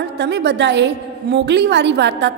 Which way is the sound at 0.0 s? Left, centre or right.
Right.